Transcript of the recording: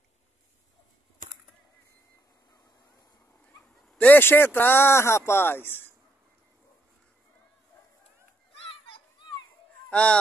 Deixa entrar, rapaz. Ah.